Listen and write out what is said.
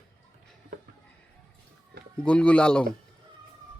গুলগুল Alam.